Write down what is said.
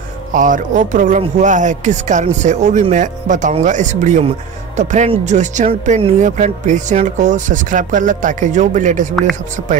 और वो प्रॉब्लम हुआ है किस कारण से वो भी मैं बताऊंगा इस वीडियो में। तो फ्रेंड जो इस चैनल पे न्यू है friend, please channel को सब्सक्राइब कर ले ताकि जो भी लेटेस्ट वीडियो सबसे पहले।